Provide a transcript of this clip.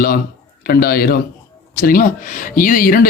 2000. சரிங்களா? இது இரண்டு.